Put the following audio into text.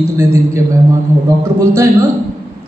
इतने दिन के मेहमान हो। डॉक्टर बोलता है ना।